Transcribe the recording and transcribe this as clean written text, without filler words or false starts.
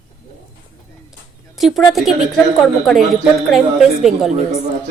Tripura থেকে Vikram কর্মকারের report, crime press, Bengal news.